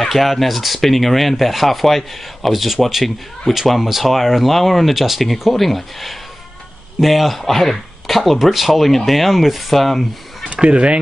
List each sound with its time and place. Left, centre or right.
0.0 s speech: centre
10.5 s speech: right